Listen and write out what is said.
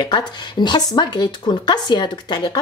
نحس malgré تكون قاسية هذوك التعليقات.